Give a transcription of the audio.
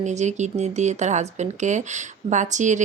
নিজের কিডনি দিয়ে তার হাজব্যান্ডকে বাঁচিয়ে।